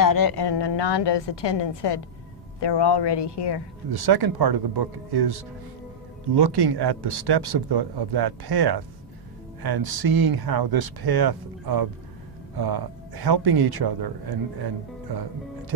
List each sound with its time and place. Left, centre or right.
0.0 s a woman's voice: left
3.9 s speech: right